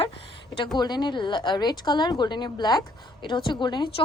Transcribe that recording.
এটা গোল্ডেনের red colour, গোল্ডেনের ব্ল্যাক, এটা হচ্ছে গোল্ডেনের।